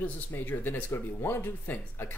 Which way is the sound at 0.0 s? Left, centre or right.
Left.